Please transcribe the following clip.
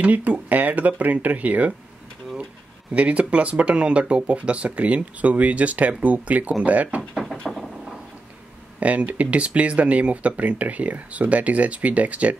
We need to add the printer here. So there is a plus button on the top of the screen, so we just have to click on that and it displays the name of the printer here. So that is HP DeskJet